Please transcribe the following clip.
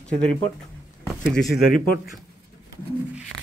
See the report. See, this is the report.